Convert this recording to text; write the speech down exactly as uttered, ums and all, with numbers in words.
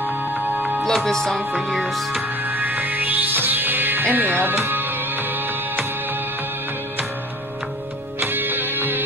Love this song for years. And the album.